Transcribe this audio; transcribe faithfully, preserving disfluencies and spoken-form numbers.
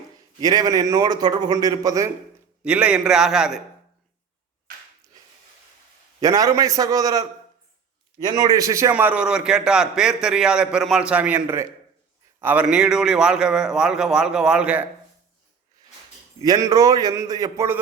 இறைவன் என்னோடு தொடர்பு கொண்டிருப்பது இல்லை என்று ஆகாது. என் அருமை சகோதரர், என்னுடைய சிஷ்யமார் ஒருவர் கேட்டார், பேர் தெரியாத பெருமாள் சாமி என்று. அவர் நீடூழி வாழ்க வாழ்க வாழ்க வாழ்க என்றோ எந்த எப்பொழுதோ.